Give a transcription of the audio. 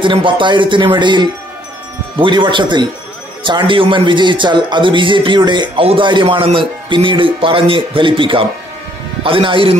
10,000-നും ഇടയിൽ ഭൂരിപക്ഷത്തിൽ ചാണ്ടിയുമ്മൻ വിജയിച്ചാൽ അത് BJPയുടെ ഔദാര്യമാണെന്ന് പിന്നീട് പറഞ്ഞ് ഫലിപ്പിക്കാം. അതിനായിരുന്നു.